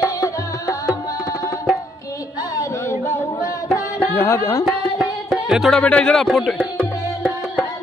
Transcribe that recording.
यहाँ हाँ? ये थोड़ा बेटा इधर आप फोटो।